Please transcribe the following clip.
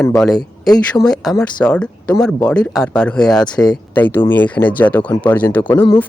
বলে, এই সময় আমার সর্ড তোমার বডির আরপার হয়ে আছে, তাই তুমি এখানে যতক্ষণ পর্যন্ত কোনো মুভ